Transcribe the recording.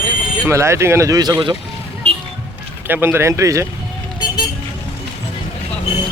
તમે લાઇટિંગ અને જોઈ શકો છો. કેમ્પ અંદર એન્ટ્રી છે.